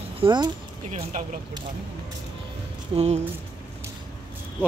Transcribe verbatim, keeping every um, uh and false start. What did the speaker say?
हाँ एक घंटा पूरा। हम्म।